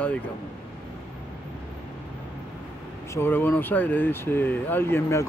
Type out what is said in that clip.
Cadicamo. Sobre Buenos Aires dice, alguien me ha